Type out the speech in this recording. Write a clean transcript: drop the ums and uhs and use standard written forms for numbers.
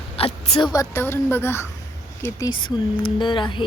आजचं वातावरण बघा किती सुंदर आहे.